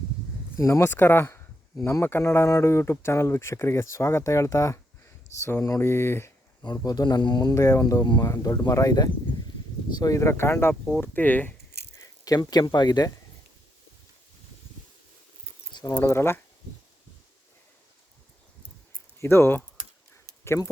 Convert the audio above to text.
ನಮಸ್ಕಾರ, ನಮ್ಮ ಕನ್ನಡ ನಾಡು YouTube channel ವೀಕ್ಷಕರಿಗೆ ಸ್ವಾಗತ ಹೇಳ್ತಾ. ಸೊ ನೋಡಿ, ನೋಡ್ಬೋದು, ನನ್ನ ಮುಂದೆ ಒಂದು ದೊಡ್ಡ ಮರ ಇದೆ. ಸೊ ಇದರ ಕಾಂಡ ಪೂರ್ತಿ ಕೆಂಪು ಕೆಂಪಾಗಿದೆ. ಸೊ ನೋಡಿದ್ರಲ್ಲ, ಇದು ಕೆಂಪು.